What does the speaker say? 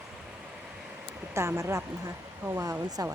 คุณตามารับนะคะ เพราะว่าวันเสาร์